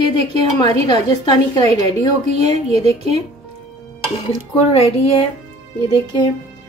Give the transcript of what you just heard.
ये देखिए हमारी राजस्थानी कढ़ाई रेडी हो गई है। ये देखें बिल्कुल रेडी है। ये देखें।